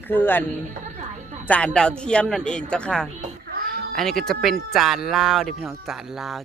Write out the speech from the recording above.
คืออันจานดาวเทียมนั่นเองเจ้าค่ะ อันนี้ก็จะเป็นจานลาวเด้อพี่น้อง จานลาว